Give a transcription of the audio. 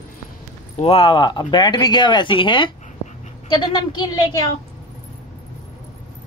वाह वाह, अब बैठ भी गया वैसे ही हैं। कहते नमकीन लेके आओ।